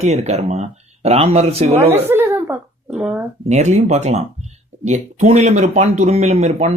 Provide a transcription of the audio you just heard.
இருக்காருமா ராமர் சிவலோக மனசுலதான் பார்க்கணுமா? நேர்லயும் பார்க்கலாம். தூணிலும் இருப்பான் துரும்பிலும் இருப்பான்.